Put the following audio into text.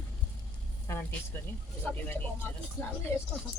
మనం తీసుకొని ఇదిగోటి ఇవన్నీ ఇచ్చారు.